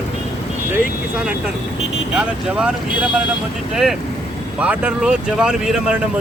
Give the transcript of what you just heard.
జై కిసాన్ అంటారు. ఇవాళ జవాను వీరమరణం పొందితే, బార్డర్లో జవాను వీరమరణం.